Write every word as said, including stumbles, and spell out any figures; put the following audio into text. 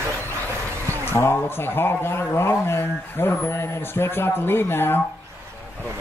Oh, looks like Hall got it wrong there. Hildebrand going to stretch out the lead now.